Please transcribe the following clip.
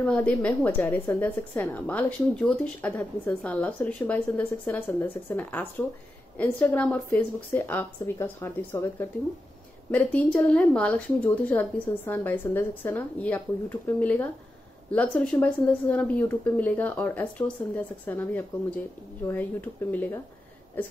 महादेव, मैं हूं आचार्य संध्या सक्सेना, महालक्ष्मी ज्योतिष आध्यात्मिक संस्थान love solution by Sandhya Saxena, Sandhya Saxena astro Instagram और फेसबुक से आप सभी का हार्दिक स्वागत करती हूँ। मेरे तीन चैनल हैं, महालक्ष्मी ज्योतिष आध्यात्मिक संस्थान बाय संध्या सक्सेना, ये आपको यूट्यूब पे मिलेगा। Love solution by Sandhya Saxena भी यूट्यूब पे मिलेगा और एस्ट्रो संध्या सक्सेना भी आपको मुझे जो है यूट्यूब पे मिलेगा। इसके